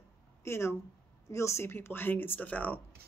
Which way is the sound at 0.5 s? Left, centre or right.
Left.